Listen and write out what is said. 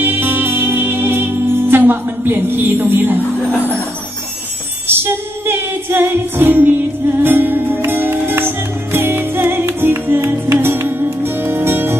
จังหวะมันเปลี่ยนคีย์ตรงนี้แหละ ฉันดีใจที่มีเธอ ฉันดีใจที่เจอเธอ